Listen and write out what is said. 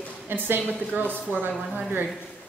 And same with the girls 4x100.